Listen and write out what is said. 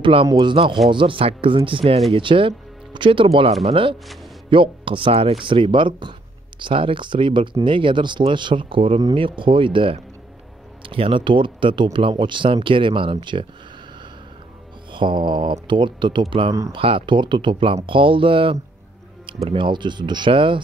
To'plam o'zidan hozir 8-слияние gacha kuchaytirib olarman. Yo'q, Sarex Reberg. Sarex Reberg negadir slasher ko'rinmay qo'ydi. Yana 4 ta to'plam ochsam kerak menimcha. Xo'p, 4 ta to'plam, ha, 4 ta to'plam qoldi. 1600 dusha.